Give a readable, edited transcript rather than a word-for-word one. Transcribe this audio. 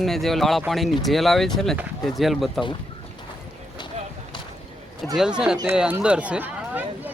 જે કાળા પાણીની જેલ આવે છે ને, તે જેલ બતાવું. જેલ છે ને તે અંદર છે.